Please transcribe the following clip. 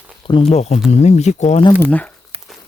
ก็ต้องบอกว่ามันไม่มีที่กอนะผมนะ